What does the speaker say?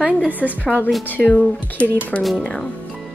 I find this is probably too kiddie for me now.